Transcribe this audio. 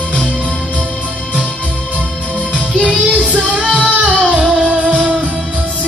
Chi sarà?